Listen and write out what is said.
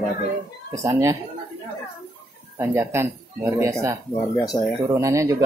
Kesannya tanjakan luar biasa. Luar biasa ya. Turunannya juga.